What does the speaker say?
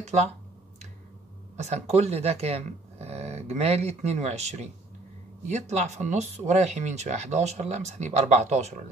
يطلع مثلا كل ده كام؟ إجمالي 22، يطلع في النص ورايح يمين شوية 11، لا مثلا يبقى 14 ولا.